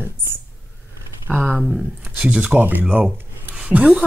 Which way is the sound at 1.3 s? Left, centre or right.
Right.